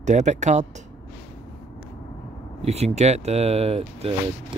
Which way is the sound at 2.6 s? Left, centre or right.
Right.